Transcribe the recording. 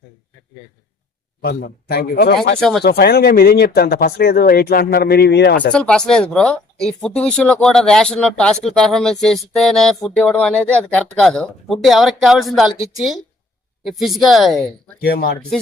Thank you. Thank you so much. So final గా మీరు ఏం చెప్తారు? అంత పసలేదు ఎట్లా అంటున్నారు, మీరేమంటారు? అస్సలు పసలేదు బ్రో. ఈ ఫుడ్ విషయంలో కూడా ration task performance చేస్తేనే ఫుడ్ ఇవ్వడం అనేది అది కరెక్ట్ కాదు. ఫుడ్ ఎవరికి కావాల్సింది వాళ్ళకి ఇచ్చి ఫిజికల్ గేమ్ ఆడిపి.